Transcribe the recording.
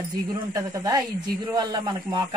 జిగురు ఉంటుంది కదా, ఈ జిగురు వల్ల మనకు మోకాలు.